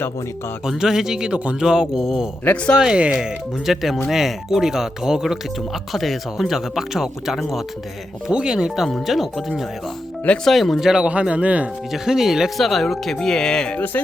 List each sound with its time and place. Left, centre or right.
0.6 s speech: centre
1.3 s speech: right
1.6 s speech: centre
3.7 s speech: centre
5.9 s speech: centre
8.3 s speech: centre
10.4 s speech: centre
10.8 s speech: centre
11.0 s speech: right
11.9 s speech: centre
12.5 s speech: centre
13.7 s music: left